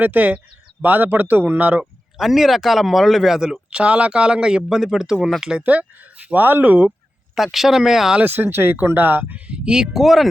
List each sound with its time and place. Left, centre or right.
0.0 s speech: right
1.8 s speech: centre
3.7 s speech: centre
5.6 s speech: right
7.3 s speech: centre
8.2 s speech: right
9.5 s speech: centre